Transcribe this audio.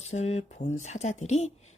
본 사자들이